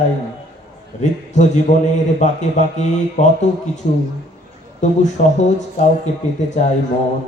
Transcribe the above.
ঋদ্ধ জীবনের বাঁকে বাঁকে কত কিছু, তবু সহজ কাউকে পেতে চাই মন।